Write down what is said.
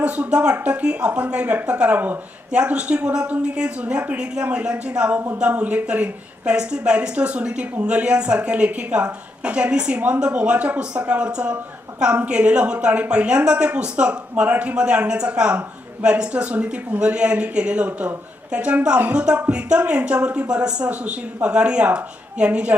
सुद्धा वाटतं की आपण काही व्यक्त करावं. या दृष्टिकोनातून मी काही जुन्या पिढीतल्या महिलांची नावं मुद्दाम उल्लेख करीन. बॅरिस्टर सुनीती पुंगलियांसारख्या लेखिका की ज्यांनी सिमॉन the बोवाच्या पुस्तकावरचं काम केलेलं होतं आणि पहिल्यांदा ते पुस्तक मराठीमध्ये आणण्याचं काम बॅरिस्टर सुनीती पुंगलिया यांनी केलेलं होतं. त्याच्यानंतर अमृता प्रीतम यांच्यावरती बरंचसं सुशील पगारिया यांनी.